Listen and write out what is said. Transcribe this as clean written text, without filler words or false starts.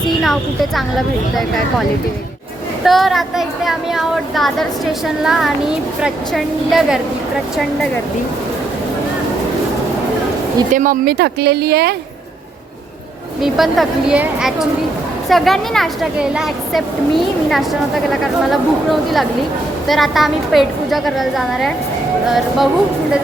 C नाव कुठे चांगलं भेटतं आहे काय क्वालिटी वगैरे. तर आता इथे आम्ही आहोत दादर स्टेशनला आणि प्रचंड गर्दी, प्रचंड गर्दी. इथे मम्मी थकलेली आहे, मी पण थकली आहे. ॲक्च्युली सगळ्यांनी नाश्ता केलेला एक्सेप्ट मी. मी नाश्ता नव्हता केला कारण मला भूक नव्हती लागली. तर आता आम्ही पेटपूजा करायला जाणार आहे. तर बघू कुठे.